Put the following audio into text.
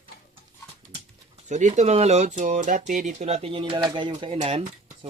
So dito mga lods, so dati dito natin yung nilalagay yung kainan. So